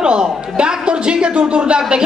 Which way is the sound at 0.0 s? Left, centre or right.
Right.